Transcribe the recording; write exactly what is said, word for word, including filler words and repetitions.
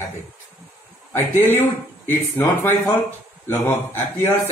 Happened. I tell you, it's not my fault. Lomov appears.